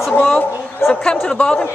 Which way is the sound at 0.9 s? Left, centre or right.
Centre.